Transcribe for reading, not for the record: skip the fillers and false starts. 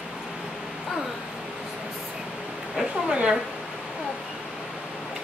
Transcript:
Oh, There's some in there.